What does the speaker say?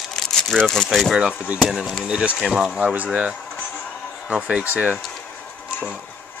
Real from fake right off the beginning. I mean, they just came out. I was there. No fakes here. But.